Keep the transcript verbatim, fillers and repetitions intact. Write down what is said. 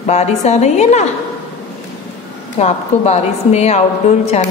बारिश आ रही है ना, तो आपको बारिश में आउटडोर जाना।